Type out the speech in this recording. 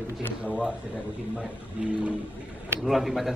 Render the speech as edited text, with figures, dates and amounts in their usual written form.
Kuching, Sarawak. Saya dah berkhidmat di keseluruhan perkhidmatan.